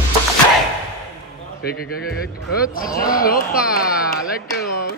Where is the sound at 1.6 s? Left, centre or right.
Left.